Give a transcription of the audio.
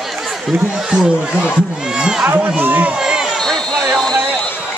The catch was number 20, Matt Rogers. Replay on that.